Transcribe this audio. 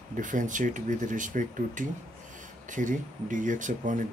Differentiate with respect to t, 3 dx upon.